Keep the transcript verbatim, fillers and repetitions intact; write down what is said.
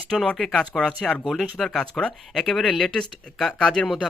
Stone ওয়ার্কের কাজ করা আছে আর গোল্ডেন সুতার কাজ করা, একেবারে লেটেস্ট কাজের মধ্যে।